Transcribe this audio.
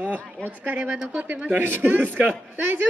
お疲れは残ってますか？大丈夫ですか？大丈